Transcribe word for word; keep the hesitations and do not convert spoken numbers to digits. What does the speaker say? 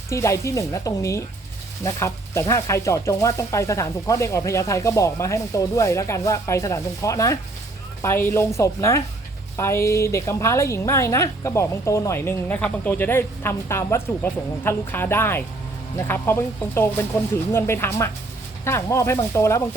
ที่ใดที่หนึ่งนะตรงนี้ นะครับ แต่ถ้าใครเจาะจงว่าต้องไปสถานสงเคราะห์เด็กอ่อนพญาไทก็บอกมาให้บางโตด้วยแล้วกันว่าไปสถานสงเคราะห์นะ ไปโรงศพนะ ไปเด็กกำพร้าและหญิงม่ายนะ ก็บอกบางโตหน่อยนึงนะครับบางโตจะได้ทำตามวัตถุประสงค์ของท่านลูกค้าได้นะครับเพราะบางโตเป็นคนถือเงินไปทำอ่ะถ้าหากมอบให้บางโตแล้วบาง